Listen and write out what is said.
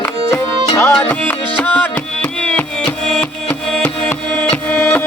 নিচে সারি সারি।